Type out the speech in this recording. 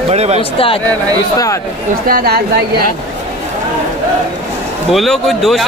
बड़े भाई। उस्ताद। उस्ताद। उस्ताद आज भाई। बोलो कुछ दो।